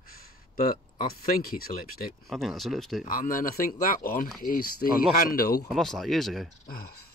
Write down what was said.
But I think it's a lipstick. I think that's a lipstick. And then I think that one is the handle. I lost that years ago. Oh.